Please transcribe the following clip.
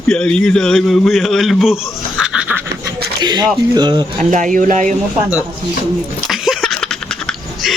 Yari ka sa akin mamaya, kalbo. No, ang layo-layo mo pa. Lakas ng sumip.